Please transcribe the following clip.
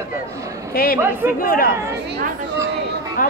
Emily, segura, ó.